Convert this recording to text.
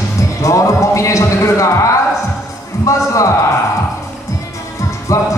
どのコンビネーションで来るか。まずはバック。